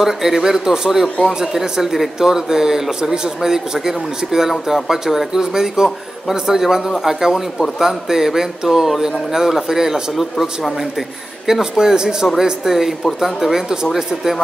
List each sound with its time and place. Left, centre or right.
0.0 s speech: centre
11.7 s speech: centre